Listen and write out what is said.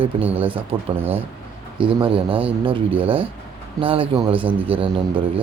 பண்ணி எங்களை சப்போர்ட் பண்ணுங்கள். இது மாதிரியான இன்னொரு வீடியோவில் நாளைக்கு உங்களை சந்திக்கிறேன் நண்பர்களே.